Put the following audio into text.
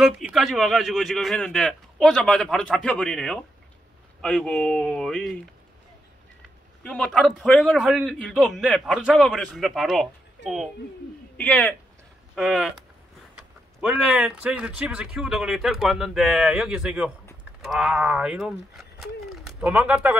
여기까지 와가지고 지금 했는데 오자마자 바로 잡혀버리네요. 아이고, 이거 뭐 따로 포획을 할 일도 없네. 바로 잡아버렸습니다. 바로. 이게 원래 저희들 집에서 키우던 걸 이렇게 데리고 왔는데 여기서 이거 와, 이놈 도망갔다가.